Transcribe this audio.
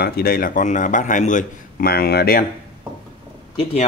Thì đây là con bass 20 màng đen. Tiếp theo.